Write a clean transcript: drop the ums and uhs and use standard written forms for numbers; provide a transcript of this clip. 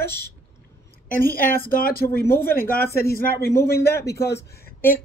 And he asked God to remove it, and God said he's not removing that because it